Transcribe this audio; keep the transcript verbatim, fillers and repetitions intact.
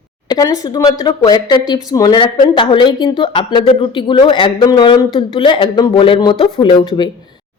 এখানে শুধুমাত্র কয়েকটা টিপস মনে রাখবেন, তাহলেই কিন্তু আপনাদের রুটিগুলো একদম নরম তুলতুলে একদম বলের মতো ফুলে উঠবে।